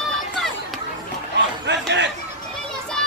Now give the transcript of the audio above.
Let's get it!